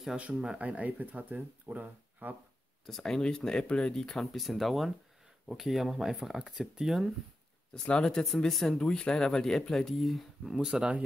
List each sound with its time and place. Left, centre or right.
0.1 s speech: centre
2.9 s speech: centre
7.7 s speech: centre
10.5 s speech: centre